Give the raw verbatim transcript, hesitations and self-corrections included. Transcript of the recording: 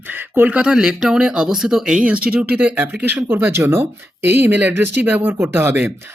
কলকাতার লেকটাউনে অবস্থিত এই ইনস্টিটিউটটিতে অ্যাপ্লিকেশন করবার জন্য এই ইমেল অ্যাড্রেসটি ব্যবহার করতে হবে।